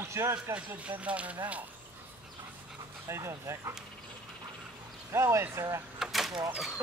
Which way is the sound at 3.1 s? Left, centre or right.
Right.